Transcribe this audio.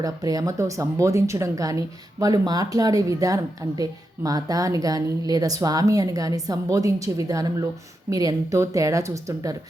ప్రేమతో సంబోధించడం కానీ, వాళ్ళు మాట్లాడే విధానం అంటే మాతా అని కానీ లేదా స్వామి అని కానీ సంబోధించే విధానంలో మీరు ఎంతో తేడా చూస్తుంటారు.